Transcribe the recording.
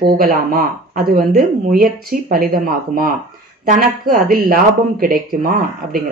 போகலாமா, அது வந்து முயற்சி பலிதமாகுமா, தனக்கு அதில் லாபம் கிடைக்குமா அப்படிங்கிற.